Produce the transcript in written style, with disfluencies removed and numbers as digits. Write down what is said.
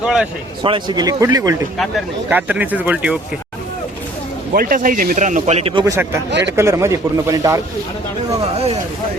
1600. 1600 गेली. कुठली गोल्टी? कातरणीचीच गोल्टी. Okay. गोल्टा size आहे मित्रांनो, क्वालिटी बघू शकता. रेड कलर मध्ये पूर्णपणे डार्क.